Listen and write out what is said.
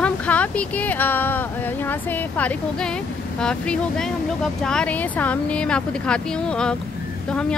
हम खा पी के यहाँ से फारिग हो गए हैं, फ्री हो गए हैं। हम लोग अब जा रहे हैं सामने, मैं आपको दिखाती हूँ। तो हम यहाँ।